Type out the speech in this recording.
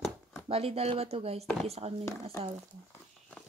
Bali, dalawa to guys. Tigisa kami ng asawa ko.